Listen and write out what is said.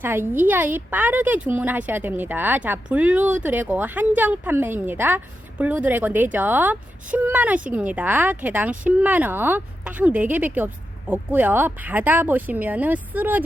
자, 이 아이 빠르게 주문하셔야 됩니다. 자, 블루 드래곤 한정 판매입니다. 블루 드래곤 4점 10만원씩입니다. 개당 10만원. 딱 4개밖에 없고요. 받아보시면은 쓰러지.